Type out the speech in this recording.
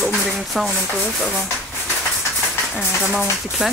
Unbedingt einen Zaun und sowas, aber da machen wir uns die kleinen.